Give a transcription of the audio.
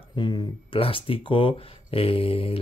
Un plástico,